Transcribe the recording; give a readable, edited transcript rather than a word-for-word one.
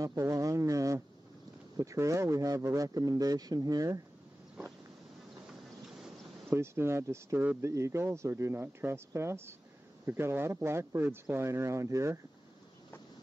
Up along the trail, we have a recommendation here. Please do not disturb the eagles or do not trespass. We've got a lot of blackbirds flying around here.